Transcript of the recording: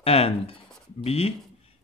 and B.